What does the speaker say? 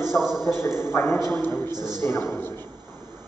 Self-sufficient and financially sustainable.